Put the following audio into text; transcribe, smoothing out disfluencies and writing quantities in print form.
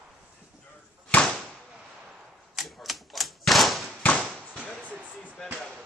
It's getting hard to fucking see. Notice it sees better out of the.